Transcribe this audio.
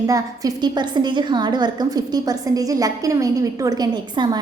എന്താ 50% ഹാർഡ് വർക്കും 50% ലക്കിനും വേണ്ടി വിട്ടുകൊടുക്കേണ്ട എക്സാമാണ്.